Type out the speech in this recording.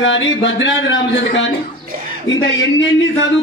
కానీ భద్రాద్రి రామచంద్ర కానీ ఇంకా ఎన్నెన్ని చదువు.